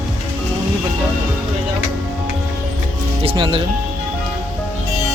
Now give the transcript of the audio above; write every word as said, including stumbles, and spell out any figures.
इसमें अंदर जाओ।